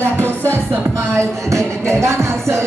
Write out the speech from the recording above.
Las cosas están mal, tienen que ganarse.